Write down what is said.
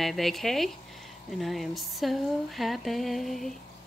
Vacay, and I am so happy.